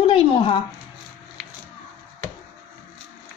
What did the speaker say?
لايموها.